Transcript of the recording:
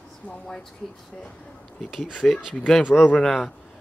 It's one way to keep fit. You keep fit. She's been going for over an hour.